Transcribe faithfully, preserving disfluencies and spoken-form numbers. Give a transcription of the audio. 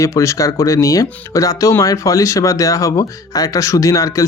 পরিষ্কার করে নিয়ে ওই রাতেও মায়ের ফলই সেবা দেওয়া হবো। আর একটা সুধি নারকেল।